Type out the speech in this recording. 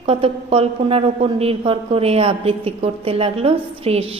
কত কল্পনার ওপর নির্ভর করে আবৃত্তি করতে লাগলো স্ত্রীর।